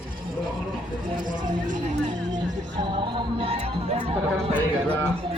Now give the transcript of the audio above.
Kakam pei ga ra.